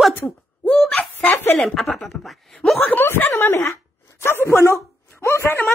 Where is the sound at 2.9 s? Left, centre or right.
Left.